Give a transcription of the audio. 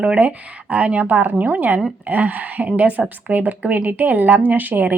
ഞാൻ പറഞ്ഞു, ഞാൻ എന്റെ സബ്സ്ക്രൈബർക്ക് വേണ്ടിയിട്ട് എല്ലാം ഞാൻ ഷെയർ.